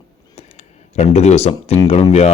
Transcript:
2 ദിവസം, തിങ്കളും.